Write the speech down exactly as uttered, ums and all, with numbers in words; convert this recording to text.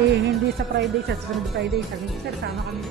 Hindi sa Friday, sa susunod Friday. Sabi ko, sir, sama kami.